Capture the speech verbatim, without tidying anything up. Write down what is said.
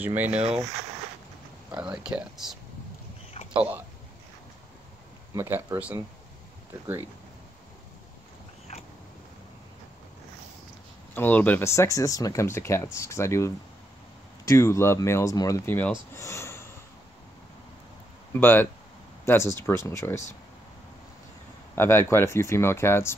You may know, I like cats. A lot. I'm a cat person. They're great. I'm a little bit of a sexist when it comes to cats, 'cause I do, do love males more than females. But that's just a personal choice. I've had quite a few female cats.